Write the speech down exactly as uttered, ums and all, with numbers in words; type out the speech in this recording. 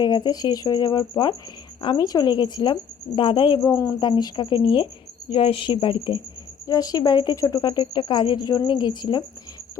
গেছে। শেষ হয়ে যাওয়ার পর আমি চলে গেছিলাম দাদা এবং তানিষ্কাকে নিয়ে জয়শ্রীর বাড়িতে। জয়শ্রীর বাড়িতে ছোটোখাটো একটা কাজের জন্যে গেছিলাম। তো।